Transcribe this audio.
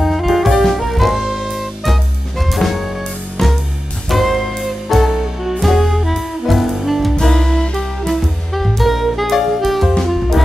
(no speech)